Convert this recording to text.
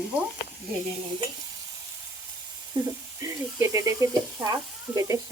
ভেজে নেব। কেটে রেখেছি শাক, বেতের।